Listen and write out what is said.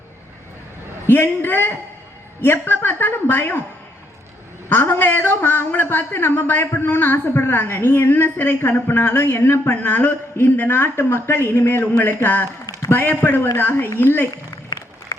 என்று எப்ப பார்த்தாலும் பயம். அவங்க ஏதோ அவங்கள பார்த்து நம்ம பயப்படணும்னு ஆசைப்படுறாங்க. நீ என்ன சிறைக்கு அனுப்புனாலும் என்ன பண்ணாலும் இந்த நாட்டு மக்கள் இனிமேல் உங்களுக்கு பயப்படுவதாக இல்லை.